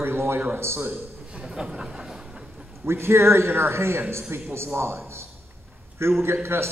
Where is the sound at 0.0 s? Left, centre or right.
Right.